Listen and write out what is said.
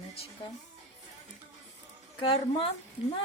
Карман на.